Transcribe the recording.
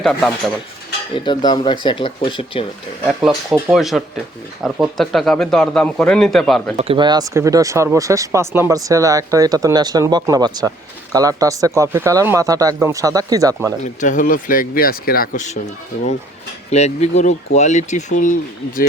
এটার দাম কেমন? এটার দাম রাখছে 1,65,000 টাকা। 1,65,000। আর প্রত্যেকটা গাভী দরদাম করে নিতে পারবে। ওকে ভাই, আজকে ভিডিওর সর্বশেষ 5 নাম্বার ছেলে একটা, এটা তো ন্যাশনাল বকনা বাচ্চা, কালারটা আসছে কফি কালার, মাথাটা একদম সাদা, কি জাত মানে? এটা হলো ফ্লেকভি আজকের আকর্ষণ, এবং ফ্লেকভি গরু কোয়ালিটিফুল যে।